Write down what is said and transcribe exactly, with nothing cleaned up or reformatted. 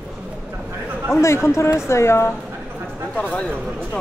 엉덩이 컨트롤 했어요. 몸 따라가야 돼요. 몸.